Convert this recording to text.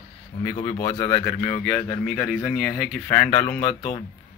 Mummy को भी बहुत ज़्यादा गर्मी हो गया। गर्मी का रीज़न ये है कि फ़ैन डालूंगा तो।